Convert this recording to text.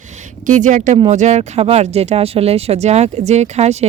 কি যে একটা মজার খাবার, যেটা আসলে যে খায় সে।